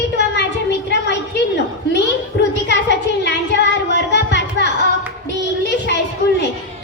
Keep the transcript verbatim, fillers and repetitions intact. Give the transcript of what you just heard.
व माझे मित्र मैत्रिणींनो, मी कृतिका सचिन लांजेवार, वर्ग पाचवा अ, दी इंग्लिश हायस्कूलने.